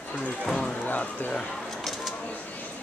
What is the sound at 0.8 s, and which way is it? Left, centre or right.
Speech, left.